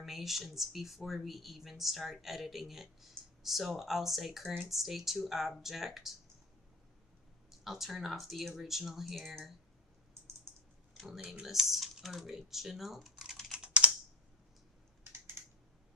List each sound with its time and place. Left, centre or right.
0.0 s speech: centre
7.6 s speech: centre
11.4 s speech: centre
13.6 s computer keyboard: right
15.4 s typing: right